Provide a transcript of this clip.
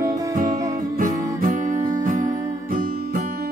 (no speech)